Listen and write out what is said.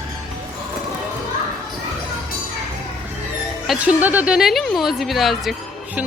Hadi şunda da dönelim mi Ozi birazcık? Şunu.